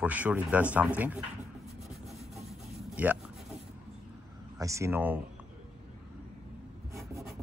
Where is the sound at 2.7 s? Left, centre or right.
Centre.